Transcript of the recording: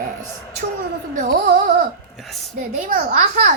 청구 선수인데, Yes. 네, 네이마르, 아하!